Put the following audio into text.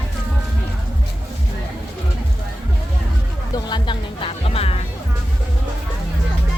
ดงร้านดังต่างๆก็มา